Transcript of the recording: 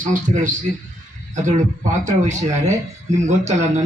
ಸಂಸ್ಥೆಗಳು ಅದರೊಳಗೆ ಪಾತ್ರ ವಹಿಸಿದ್ದಾರೆ. ನಿಮ್ಗೆ ಗೊತ್ತಲ್ಲ.